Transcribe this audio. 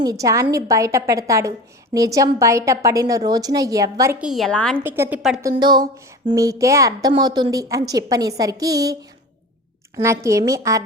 నిజాన్ని బయట పెడతాడు. నిజం బయటపడిన రోజున ఎవ్వరికి ఎలాంటి గతి పడుతుందో మీకే అర్థమవుతుంది అని చెప్పనేసరికి నాకేమీ.